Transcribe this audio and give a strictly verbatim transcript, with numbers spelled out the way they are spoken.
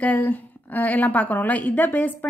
எல்லாம் பார்க்குறோம்ல, இதை பேஸ் பண்ணி.